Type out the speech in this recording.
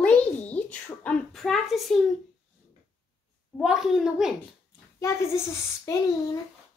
Lady practicing walking in the wind. Yeah, because this is spinning.